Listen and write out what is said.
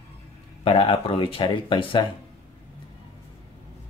Para aprovechar el paisaje.